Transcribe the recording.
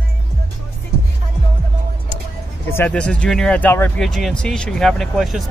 Like I said, this is Junior at Dalrymple GMC. Should you have any questions,